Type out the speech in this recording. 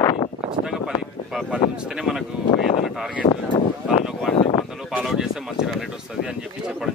ఖచ్చితంగా 10 ఉంచితేనే మనకు ఏదైనా టార్గెట్ వాళ్ళని ఒక 100లో ఆల్అవుట్ చేస్తే మంచి రన్ రేట్ వస్తుంది అని చెప్పి చెప్పడం.